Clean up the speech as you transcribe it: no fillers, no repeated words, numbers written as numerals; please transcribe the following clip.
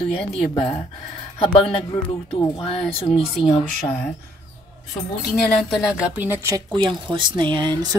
Yan, di ba? Habang nagluluto ka, sumisingaw siya. So, buti na lang talaga, pina-check ko yung hose na yan. So,